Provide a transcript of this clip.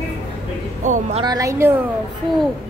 Oh, Mara Liner. Fuh.